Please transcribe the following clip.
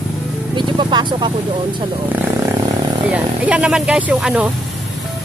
Medyo papasok ako doon sa loob. Ayan. Ayan naman guys yung ano,